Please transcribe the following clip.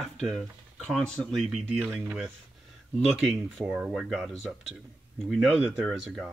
To constantly be dealing with looking for what God is up to. We know that there is a God.